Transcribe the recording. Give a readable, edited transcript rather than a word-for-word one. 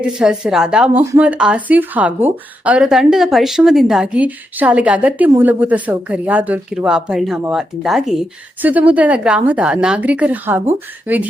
ಸದಸ್ಯರಾದ ಮೊಹಮ್ಮದ್ ಆಸಿಫ್ ಹಾಗೂ ಅವರ ತಂಡದ ಪರಿಶ್ರಮದಿಂದಾಗಿ ಶಾಲೆಗೆ ಅಗತ್ಯ ಮೂಲಭೂತ ಸೌಕರ್ಯ ದೊರಕಿರುವ ಪರಿಣಾಮದಿಂದಾಗಿ ಸುತ್ತಮುತ್ತಲಿನ ಗ್ರಾಮದ ನಾಗರಿಕರು ಹಾಗೂ.